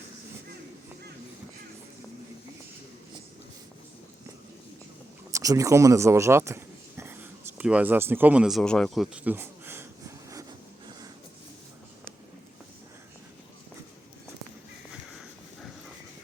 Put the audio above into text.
Щоб нікому не заважати. Сподіваюсь, зараз нікому не заважаю, коли тут іду.